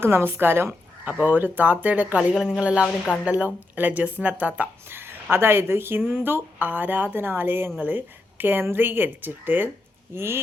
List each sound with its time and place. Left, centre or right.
0.0 s a woman's voice: right
2.4 s speech: centre
4.9 s speech: right
6.0 s speech: centre
6.2 s a woman's voice: right
10.2 s speech: right